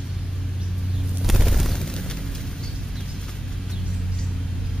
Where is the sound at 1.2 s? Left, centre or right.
Centre.